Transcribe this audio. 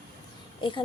এখানে।